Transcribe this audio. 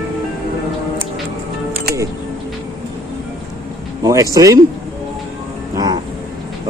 Oke. Mau ekstrim? Nah.